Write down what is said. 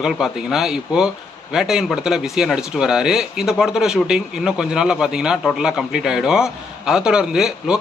பார்த்தீங்கன்னா இப்போது வேட்டையன் படத்தில் பிஸியாக நடிச்சிட்டு வராரு. இந்த படத்தோட ஷூட்டிங் இன்னும் கொஞ்ச நாளில் பார்த்தீங்கன்னா டோட்டலாக கம்ப்ளீட் ஆகிடும். அதை தொடர்ந்து.